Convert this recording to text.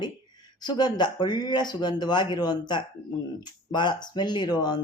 ಸುಗಂಧ, ಒಳ್ಳೆ ಸುಗಂಧವಾಗಿರುವಂಥ, ಭಾಳ ಸ್ಮೆಲ್ ಇರೋ.